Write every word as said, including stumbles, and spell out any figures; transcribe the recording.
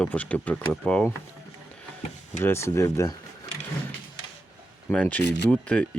Топочки приклепав. Вже сюди буде менше йдути.